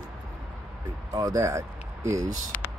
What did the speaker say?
All that is.